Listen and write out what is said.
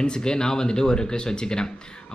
ஃப்ரெண்ட்ஸுக்கு நான் வந்துட்டு ஒரு ரிக்வெஸ்ட் வச்சுக்கிறேன்.